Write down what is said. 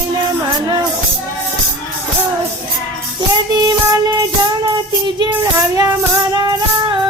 મન તે દીવાને જળથી જીવડાવ્યા મારા રામ.